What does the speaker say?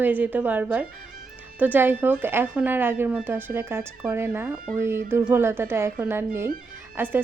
হয়ে যেত বারবার। তো যাই হোক, এখন আর আগের মতো আসলে কাজ করে না, ওই দুর্বলতাটা এখন আর নেই। আস্তে।